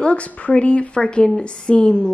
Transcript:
It looks pretty freaking seamless.